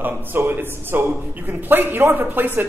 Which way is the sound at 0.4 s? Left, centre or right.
Right.